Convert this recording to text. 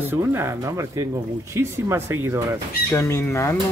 Es una, no, hombre, tengo muchísimas seguidoras. Caminando.